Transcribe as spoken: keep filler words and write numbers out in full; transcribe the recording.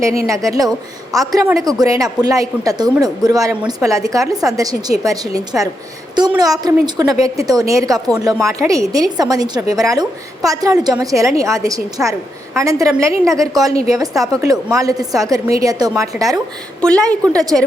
Lenin నగర్లో ఆక్రమణకు గురైన పుల్లాయికుంట తూమును గురువారం మున్సిపల్ అధికారులు సందర్శించి పరిశీలించారు. తూమును ఆక్రమించుకున్న వ్యక్తితో నేరుగా ఫోన్లో మాట్లాడి దీనికి సంబంధించిన వివరాలు, పత్రాలు జమ చేయాలని ఆదేశించారు. అనంతరం లెనిన్ నగర్ కాలనీ వ్యవస్థాపకులు మాలోతు సాగర్ మీడియాతో మాట్లాడారు. పుల్లాయికుంట చెరువు.